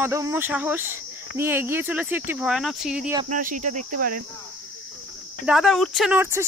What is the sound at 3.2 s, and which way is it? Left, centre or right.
Speech, right.